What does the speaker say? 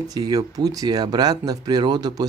Ее путь и обратно в природу.